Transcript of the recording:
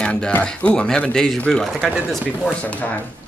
And ooh, I'm having deja vu. I think I did this before sometime.